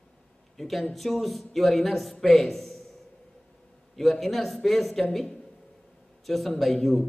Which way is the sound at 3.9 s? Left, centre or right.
Centre.